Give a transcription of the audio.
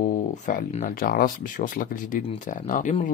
وفعلنا الجرس باش يوصلك الجديد نتاعنا.